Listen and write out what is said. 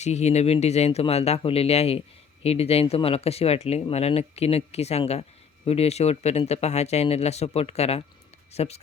ही नवीन design तुम्हाला दाखवलेली आहे. ही डिझाईन तुम्हाला कशी वाटली मला नक्की नक्की सांगा. व्हिडिओ शेवटपर्यंत पहा, चॅनलला सपोर्ट करा, सबस्क्राईब.